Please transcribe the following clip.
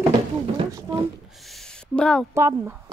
Обръщам. Браво, падна.